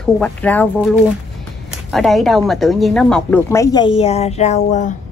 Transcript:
Thu hoạch rau vô luôn. Ở đây đâu mà tự nhiên nó mọc được mấy dây rau.